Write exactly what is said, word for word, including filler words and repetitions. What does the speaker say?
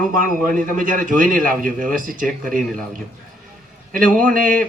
બાણું હોય નહીં, તમે જ્યારે જોઈને લાવજો, વ્યવસ્થિત ચેક કરીને લાવજો. એટલે હું ને.